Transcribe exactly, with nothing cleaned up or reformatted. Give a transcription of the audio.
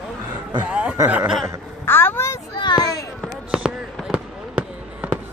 I was like red shirt like Logan.